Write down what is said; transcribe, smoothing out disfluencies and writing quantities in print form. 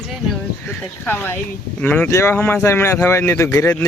ખાવા આવી. મને તો એવા હમાસા હમણાં થવા જ નહીં, તું ઘરે જ.